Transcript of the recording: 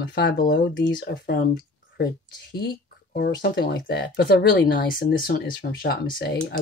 Five Below. These are from Critique or something like that, but they're really nice. And this one is from Shop Miss A. I